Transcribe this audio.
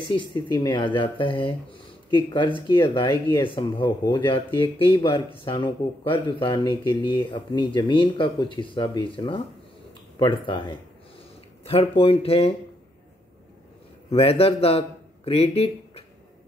ऐसी स्थिति में आ जाता है कि कर्ज की अदायगी असंभव हो जाती है। कई बार किसानों को कर्ज उतारने के लिए अपनी ज़मीन का कुछ हिस्सा बेचना पड़ता है। थर्ड पॉइंट है, whether the credit.